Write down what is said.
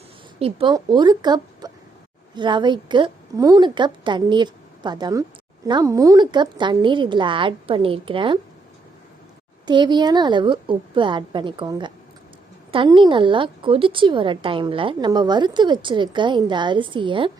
இப்போ 1 cup ரவைக்கு 3 cup தண்ணீர் பதம். நான் 3 கப் தண்ணீர் இதில் ஆட் பண்ணியிருக்கிறேன். தேவையான அளவு உப்பு ஆட் பண்ணிக்கோங்க. தண்ணி நல்லா கொதிச்சு வர டைமில் நம்ம வறுத்து வச்சுருக்க இந்த அரிசியை